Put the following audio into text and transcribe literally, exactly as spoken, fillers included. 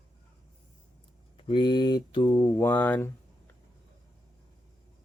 three, two, one.